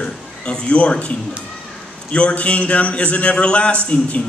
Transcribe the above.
Of your kingdom. Your kingdom is an everlasting kingdom.